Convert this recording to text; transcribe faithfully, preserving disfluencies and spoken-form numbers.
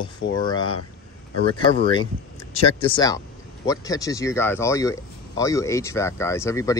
For uh, a recovery. Check this out. What catches you guys, all you, all you H V A C guys, everybody.